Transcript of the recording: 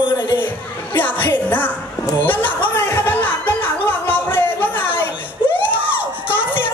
มือหน่อยดิอยากเห็นน่ะด้านหลังว่าไงคะด้านหลังด้านหลังระหว่างรอเพลงว่าไงวู้ ขอเสียง